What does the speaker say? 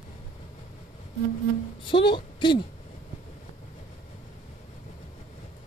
その手に。